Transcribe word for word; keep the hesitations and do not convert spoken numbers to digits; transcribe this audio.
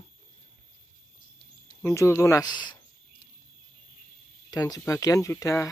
Muncul tunas dan sebagian sudah.